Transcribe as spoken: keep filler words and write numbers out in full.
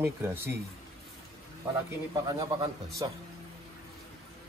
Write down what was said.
Migrasi. Apalagi ini pakannya pakan basah.